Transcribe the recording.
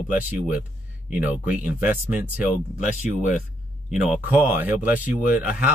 Bless you with, you know, great investments. He'll bless you with, you know, a car. He'll bless you with a house.